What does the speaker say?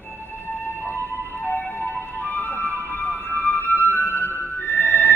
(no speech)